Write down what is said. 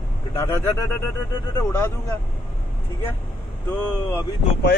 Data data data data उड़ा दूंगा, ठीक है। तो अभी दोपहर।